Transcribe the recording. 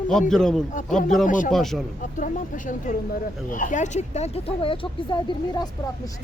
Abdurrahman Paşa'nın. Abdurrahman Paşa'nın torunları. Evet. Gerçekten Tetova'ya çok güzel bir miras bırakmışlar.